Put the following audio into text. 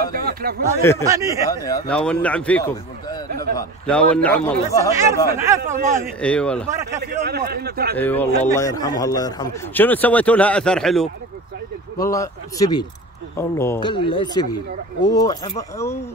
لا والنعم فيكم. لا والنعم والله. نعرف والله. اي والله. بركة في امه. اي والله، الله يرحمها الله يرحمها. شنو سويتوا لها اثر حلو؟ والله سبيل. الله. كله سبيل.